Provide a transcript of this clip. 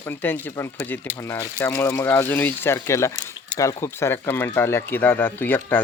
पण त्यांची पण फजिती होणार. त्यामुळं मग अजून विचार केला. काल खूप साऱ्या कमेंट आल्या की दादा, तू एकटा.